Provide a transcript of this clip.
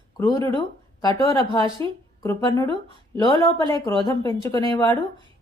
క్రూరుడు, కఠోర భాషి, కృపణుడు, లోలోపలే క్రోధం పెంచుకునేవాడు.